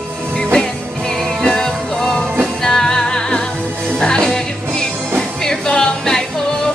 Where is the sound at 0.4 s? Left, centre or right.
Centre.